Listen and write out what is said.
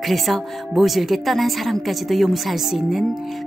그래서 모질게 떠난 사람까지도 용서할 수 있는.